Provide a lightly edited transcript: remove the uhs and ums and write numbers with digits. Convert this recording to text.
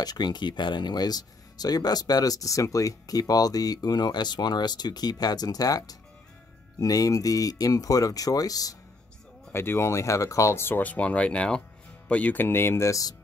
Touchscreen keypad anyways. So your best bet is to simply keep all the Uno S1 or S2 keypads intact. Name the input of choice. I do only have it called Source 1 right now, but you can name this.